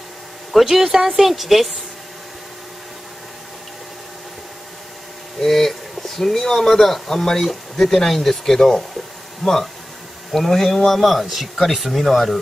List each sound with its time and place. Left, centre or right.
0.5 s speech: centre
5.4 s speech: centre
7.1 s speech: centre
7.3 s speech: centre